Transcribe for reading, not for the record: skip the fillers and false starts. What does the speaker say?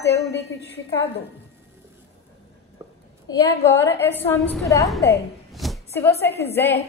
O liquidificador. E agora é só misturar bem. Se você quiser,